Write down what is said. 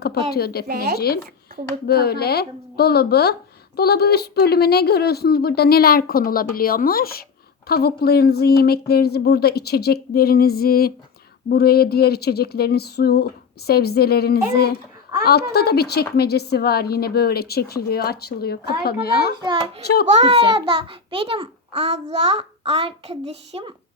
Kapatıyor Defneciğim. Böyle dolabı üst bölümüne görüyorsunuz, burada neler konulabiliyormuş. Tavuklarınızı, yemeklerinizi, burada içeceklerinizi, buraya diğer içeceklerinizi, su, sebzelerinizi. Evet, Altta da bir çekmecesi var yine, böyle çekiliyor, açılıyor, kapanıyor. Çok Arkadaşlar bu güzel. arada benim abla arkadaşım.